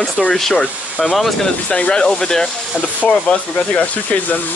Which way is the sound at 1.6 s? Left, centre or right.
Left.